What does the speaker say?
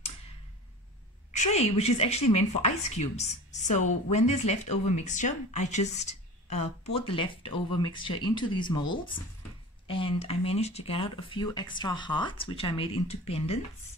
tray, which is actually meant for ice cubes. So when there's leftover mixture, I just pour the leftover mixture into these molds, and I managed to get out a few extra hearts, which I made into pendants.